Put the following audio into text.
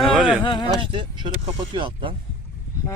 Var ya. Açtı, şöyle kapatıyor alttan.